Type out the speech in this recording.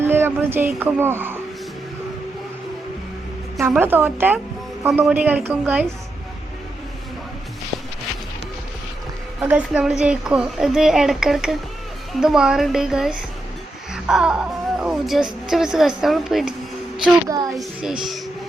നമ്മൾ ജയിക്കുമോ? നമ്മൾ തോറ്റ ഒന്നുകൂടി കളിക്കും ഗൈസ്. ഗൈസ്, നമ്മൾ ജയിക്കുമോ? ഇത് ഇടക്കിടക്ക് ഇത് മാറുന്നുണ്ട് guys. Just miss guys, നമ്മൾ പിടിച്ചു ഗൈസ്.